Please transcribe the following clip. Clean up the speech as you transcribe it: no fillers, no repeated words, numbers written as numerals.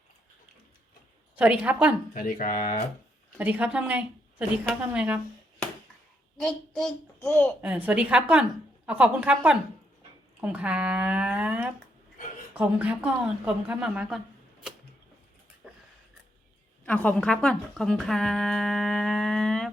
สวัสดีครับก่อน สวัสดีครับ สวัสดีครับทำไง สวัสดีครับทำไงครับ เออสวัสดีครับก่อน เอาขอบคุณครับก่อน ขอบคุณครับ ขอบคุณครับก่อน ขอบคุณครับมามาก่อน เอาขอบคุณครับก่อน ขอบคุณครับ